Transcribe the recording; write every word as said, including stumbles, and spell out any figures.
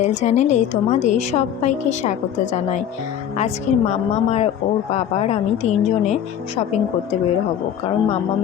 চ্যানেলে তোমাদের সবাইকে স্বাগত জানাই। আজকের মাম্মাম আর ওর বাবার আমি তিনজনে শপিং করতে বের হব, কারণ মাম্মাম।